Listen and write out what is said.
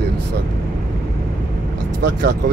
Sad. A svakako.